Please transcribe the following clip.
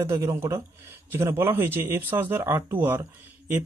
দাগের অঙ্কটা, যেখানে বলা হয়েছে f such that R to R f।